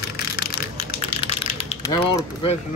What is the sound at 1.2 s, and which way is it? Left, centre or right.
Mechanisms, centre.